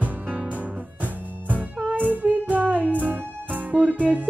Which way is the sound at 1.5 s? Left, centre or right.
Right.